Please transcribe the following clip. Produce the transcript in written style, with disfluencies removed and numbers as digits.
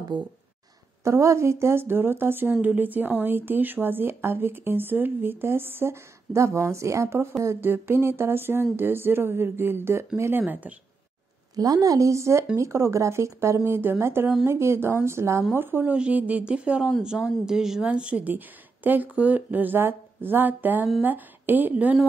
Trois vitesses de rotation de l'outil ont été choisies avec une seule vitesse d'avance et un profondeur de pénétration de 0,2 mm. L'analyse micrographique permet de mettre en évidence la morphologie des différentes zones de joints soudés, telles que le ZM et le noyau.